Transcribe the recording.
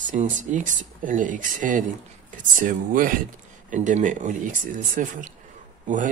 Sinus x على x هذه كتساوي 1 عندما يؤول x إلى 0.